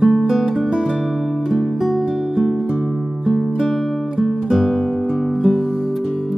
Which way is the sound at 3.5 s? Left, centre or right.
Centre.